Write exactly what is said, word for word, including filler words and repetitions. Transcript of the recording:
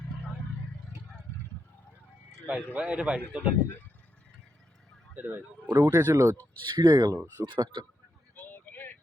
বাইরে, এটা বাইরে, তোরটা এটা বাইরে। ওটা উঠেছিল, ছিঁড়ে গেল সুতাটা।